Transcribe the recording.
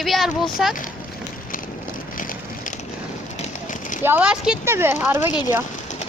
Bir yer bulsak. Yavaş git de bir. Araba geliyor.